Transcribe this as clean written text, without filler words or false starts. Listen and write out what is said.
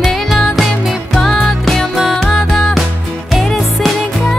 De mi patria amada, eres el